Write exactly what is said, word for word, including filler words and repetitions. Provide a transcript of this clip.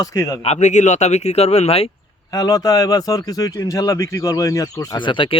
খেয়ে যাবে। আপনি কি লতা বিক্রি করবেন ভাই? হ্যাঁ, লতা এবছর কিছু ইনশাল্লাহ বিক্রি করবো এই নিয়ত করছি। আচ্ছা, তা।